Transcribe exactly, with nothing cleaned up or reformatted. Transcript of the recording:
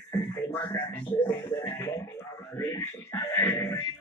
In my trap and just